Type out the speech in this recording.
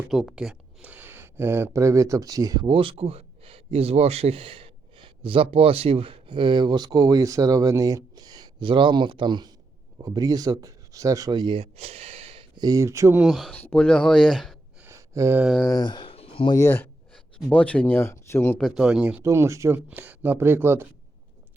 Топки при витопці воску із ваших запасів воскової сировини, з рамок, там, обрізок, все, що є. І в чому полягає моє бачення в цьому питанні? В тому, що, наприклад,